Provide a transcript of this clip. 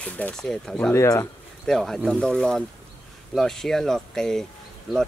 Sawv daws xwb thov zam lub txim. Tej zaum hais tau ntau lo, lo siab lo qe, lo.